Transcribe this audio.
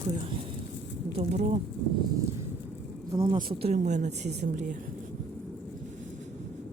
Добро, воно нас утримує на цій землі.